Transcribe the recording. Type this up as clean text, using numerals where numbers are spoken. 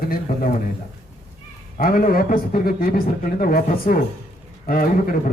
ಅದನ್ನೇನು ಬದಲಾವಣೆ ಇಲ್ಲ. ಆಮೇಲೆ ವಾಪಸ್ ತಿರ್ಗಾ ಕೆಬಿ ಸರ್ಕಲ್ ಇಂದ ವಾಪಸ್ಸು ಈ ಕಡೆ.